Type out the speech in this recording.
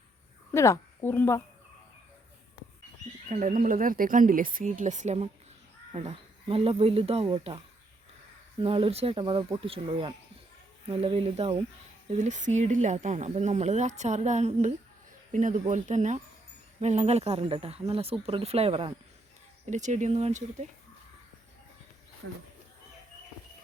ഇതടാ കുറുമ്പ. കണ്ടേ, നമ്മൾ നേരത്തെ കണ്ടില്ലേ സീഡ്ലെസ് ലെമൺ? കണ്ടാ, നല്ല വലുതാവും കേട്ടാ. നാളൊരു ചേട്ടൻ അത് പൊട്ടിച്ചുകൊണ്ട് പോയാണ്. നല്ല വലുതാവും. ഇതിൽ സീഡില്ലാത്തതാണ്. അപ്പം നമ്മളത് അച്ചാറിടാറുണ്ട്, പിന്നെ അതുപോലെ തന്നെ വെള്ളം കലക്കാറുണ്ട് കേട്ടോ. നല്ല സൂപ്പർ ഒരു ഫ്ലേവറാണ്. ഇതിന്റെ ചെടിയൊന്ന് കാണിച്ചു കൊടുത്തേ. കണ്ടോ?